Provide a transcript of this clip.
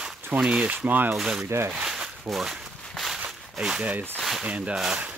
20-ish miles every day for 8 days, and